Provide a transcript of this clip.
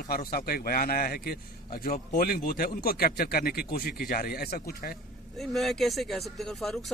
फारूक साहब का एक बयान आया है कि जो पोलिंग बूथ है उनको कैप्चर करने की कोशिश की जा रही है, ऐसा कुछ है? नहीं, मैं कैसे कह सकता हूँ? फारूक।